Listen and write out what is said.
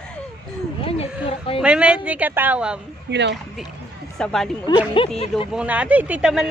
Ayan, yung tsura ko. May di katawam. You know, Di, sabali mo kami ti lubong natin. Tita man.